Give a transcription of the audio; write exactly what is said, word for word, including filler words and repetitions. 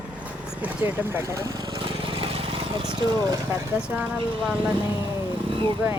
Skip చేయటం better. Next పెద్ద channel వాళ్ళని ఎక్కువగా.